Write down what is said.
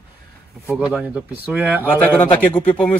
Bo pogoda nie dopisuje. Dlatego nam takie głupie pomysły.